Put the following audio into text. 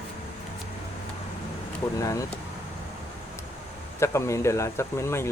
คุณนั้น จักกะเมนเดือดร้านจักเมนมาอีก